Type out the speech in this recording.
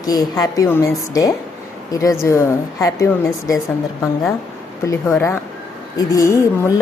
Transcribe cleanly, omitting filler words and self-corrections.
Happy women's day. ఈరోజు happy women's day సందర్భంగా పులిహోర. ఇది ముళ్ళ.